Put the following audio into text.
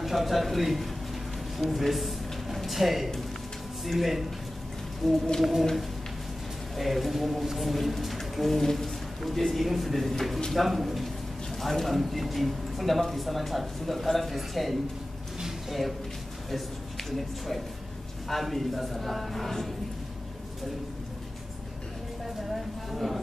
Chapter 3 uverse 10 sime ku 13 ungifundele nje mhlawumbe, hayi ungami 13, funda amavesi amathathu, funda kuqala verse 10, verse 12. Amen bazalwane.